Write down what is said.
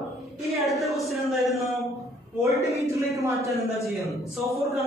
ഇനി അടുത്ത ക്വസ്റ്റ്യൻ എന്തായിരുന്നു? വോൾട്ട് മീറ്ററിലേക്ക് മാറ്റാൻ എന്താ ചെയ്യുന്നത്? So for.